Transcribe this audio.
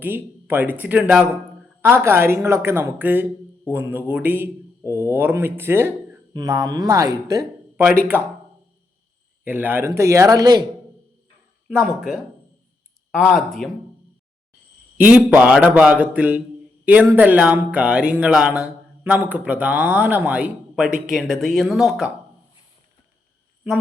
പഠിച്ചിട്ടുണ്ടാകും. ആ കാര്യങ്ങളൊക്കെ നമുക്ക് ഒന്നുകൂടി ഓർമ്മിച്ച് നന്നായിട്ട് പഠിക്കാം. എല്ലാവരും തയ്യാറല്ലേ? നമുക്ക് ആദ്യം ഈ പാഠഭാഗത്തിൽ എന്തെല്ലാം കാര്യങ്ങളാണ് നമുക്ക് പ്രധാനമായി പഠിക്കേണ്ടത് എന്ന് നോക്കാം.